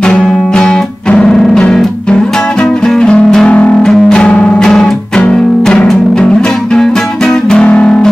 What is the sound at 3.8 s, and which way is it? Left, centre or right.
Music, centre.